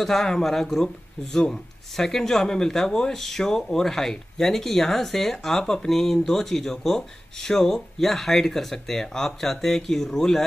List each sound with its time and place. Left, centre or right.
0.0 s speech: centre